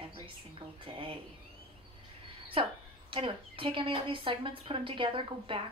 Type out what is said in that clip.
Every single day. So anyway, take any of these segments, put them together, go back.